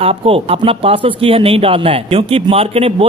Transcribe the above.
आपको अपना पासवर्ड की है नहीं डालना है, क्योंकि मार्केट में बहुत